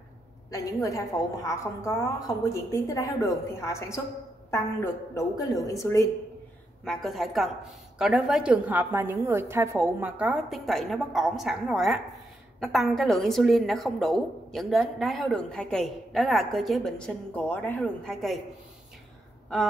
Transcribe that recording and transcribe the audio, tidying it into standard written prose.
Là những người thai phụ mà họ không có diễn tiến tới đái tháo đường thì họ sản xuất tăng được đủ cái lượng insulin mà cơ thể cần. Còn đối với trường hợp mà những người thai phụ mà có tuyến tụy nó bất ổn sẵn rồi á, nó tăng cái lượng insulin nó không đủ, dẫn đến đái tháo đường thai kỳ. Đó là cơ chế bệnh sinh của đái tháo đường thai kỳ.